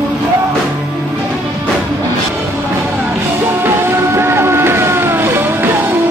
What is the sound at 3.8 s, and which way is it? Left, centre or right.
Music, right.